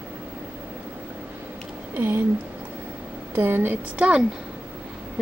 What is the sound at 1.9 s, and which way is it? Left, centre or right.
Speech, right.